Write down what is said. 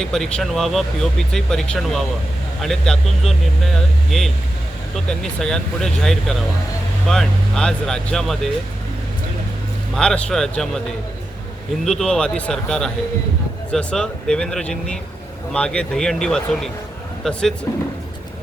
परीक्षण व्हावं, POPचंही परीक्षण व्हावं आणि त्यातून जो निर्णय येईल तो त्यांनी सगळ्यांपुढे जाहीर करावा. पण आज राज्यामध्ये, महाराष्ट्र राज्यामध्ये हिंदुत्ववादी सरकार आहे. जसं देवेंद्रजींनी मागे दहीहंडी वाचवली, तसेच.